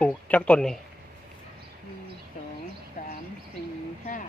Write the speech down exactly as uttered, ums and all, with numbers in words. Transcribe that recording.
ปลูกจักต้นนี่ หนึ่งสองสามสี่ห้า